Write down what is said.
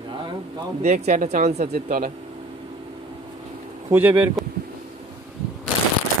দেখছি একটা চান্স আছে তলায়, খুঁজে বের।